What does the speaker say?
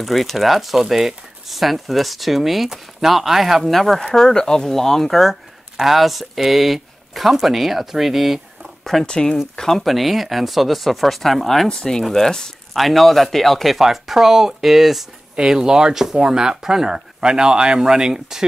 Agreed to that, so they sent this to me. Now, I have never heard of Longer as a company, a 3D printing company, and so this is the first time I'm seeing this. I know that the LK5 Pro is a large format printer. Right now I am running